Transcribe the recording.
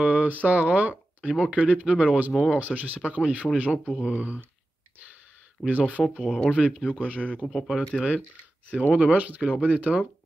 Sahara, il manque les pneus malheureusement. Alors ça, je sais pas comment ils font les gens pour ou les enfants pour enlever les pneus, quoi. Je comprends pas l'intérêt. C'est vraiment dommage parce qu'elle est en bon état.